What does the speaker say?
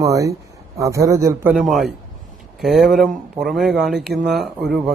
അധരജൽപ്പനമായി കേവലം പുറമേ കാണിക്കുന്ന ഒരു.